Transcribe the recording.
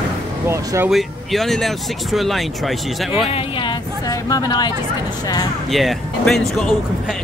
Right, so you're only allowed 6 to a lane, Tracy, is that right? Yeah. So Mum and I are just going to share. Yeah. Ben's got all competitive.